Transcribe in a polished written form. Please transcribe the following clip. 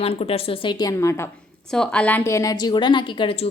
ఏమనుకుంటారు సొసైటీ అనమాట. సో అలాంటి ఎనర్జీ కూడా నాకు ఇక్కడ.